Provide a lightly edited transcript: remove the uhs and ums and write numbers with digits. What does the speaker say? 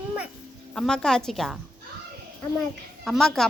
அம்மாக்கா ஆச்சிக்கா? அம்மாக்கு. அம்மாக்கா.